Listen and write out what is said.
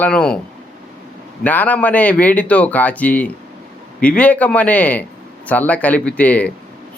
జ్ఞానమనే వేడితో కాచి వివేకమనే చల్ల కలిపితే.